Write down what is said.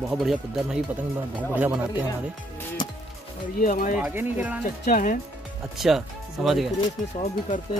बहुत बढ़िया पद्दर में ही पतंग बहुत बढ़िया बनाते हैं हमारे। और ये हमारे चचा हैं। अच्छा, समझ गए। में शौक भी करते हैं।